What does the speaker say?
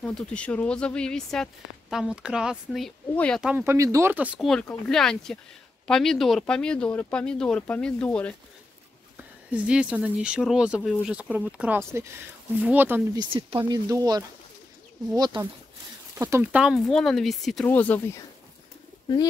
Вон тут еще розовые висят. Там вот красный. Ой, а там помидор-то сколько, гляньте. Помидоры, помидоры, помидоры, помидоры. Здесь вон они еще розовые, уже скоро будут красные. Вот он висит помидор. Вот он. Потом там вон он висит розовый.